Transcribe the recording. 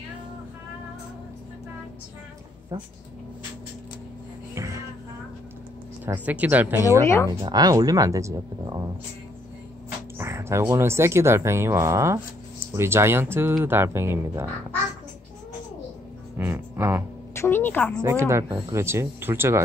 자, 새끼 달팽이가 갑니다. 아, 올리면 안 되지, 옆에다. 자, 요거는 새끼 달팽이와 우리 자이언트 달팽이입니다. 응, 어. 투미니가 안 보여. 새끼 달팽이, 그렇지. 둘째가.